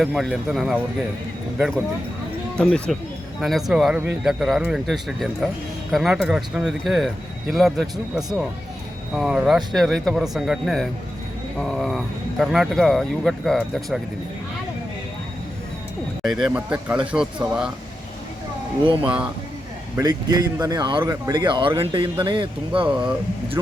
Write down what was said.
ಮಾಡಲಿ ಅಂತ ನಾನು ಅವ್ರಿಗೆ ಬೇಡ್ಕೊತೀನಿ. ತಮ್ಮ ಹೆಸರು? ನನ್ನ ಹೆಸರು doctor RV Venkatesh Reddy ಅಂತ, ಕರ್ನಾಟಕ ರಕ್ಷಣಾ ವೇದಿಕೆ ಜಿಲ್ಲಾಧ್ಯಕ್ಷರು ಪ್ಲಸ್ಸು ರಾಷ್ಟ್ರೀಯ ರೈತ ಪರ ಸಂಘಟನೆ ಕರ್ನಾಟಕ ಯುವ ಘಟಕ ಅಧ್ಯಕ್ಷರಾಗಿದ್ದೀನಿ. ಇದೆ. ಮತ್ತು ಕಳಶೋತ್ಸವ, ಹೋಮ ಬೆಳಿಗ್ಗೆಯಿಂದನೇ, ಬೆಳಿಗ್ಗೆ 6 ಗಂಟೆಯಿಂದನೇ ತುಂಬ.